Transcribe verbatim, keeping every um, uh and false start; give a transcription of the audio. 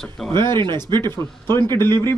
Very nice, beautiful. तो इनकी delivery.